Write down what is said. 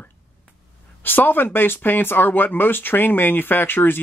Solvent-based paints are what most train manufacturers